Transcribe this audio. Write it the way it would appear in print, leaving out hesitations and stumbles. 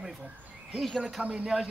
From. He's going to come in now. He's